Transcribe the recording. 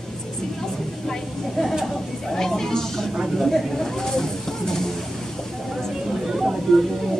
See what else we can find. Bye, fish.